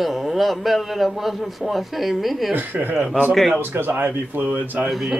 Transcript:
A lot better than I was before I came in here. Some of that was because of IV fluids, IV.